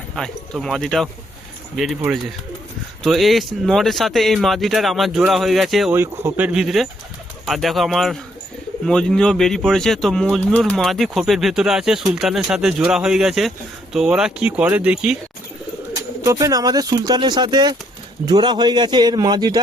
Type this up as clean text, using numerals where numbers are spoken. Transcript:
আয়, তো মাদিটাও বেরিয়ে পড়েছে। তো এই নরের সাথে এই মাদিটার আমার জোড়া হয়ে গেছে ওই খোপের ভিতরে। আর দেখো আমার মজনুও বেরিয়ে পড়েছে। তো মজনুর মাদি খোপের ভেতরে আছে, সুলতানের সাথে জোড়া হয়ে গেছে। তো ওরা কি করে দেখি। তো ফ্রেন্ড, আমাদের সুলতানের সাথে জোড়া হয়ে গেছে এর মাদিটা।